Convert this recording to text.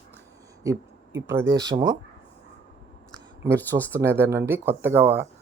ఈ ప్రదేశము మీరు చూస్తున్నదేనండి కొత్తగా.